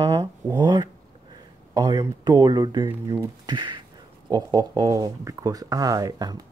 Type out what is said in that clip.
What? I am taller than you. Oh, ho, ho, because I am.